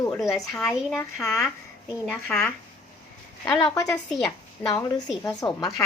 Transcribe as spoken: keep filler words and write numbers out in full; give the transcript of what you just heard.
เหลือใช้นะคะ นี่นะคะ แล้วเราก็จะเสียบน้องฤาษีผสมอะค่ะ